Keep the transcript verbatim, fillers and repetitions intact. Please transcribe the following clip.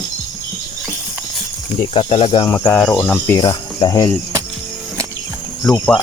Hindi ka talaga magkaroon ng pera dahil lupa.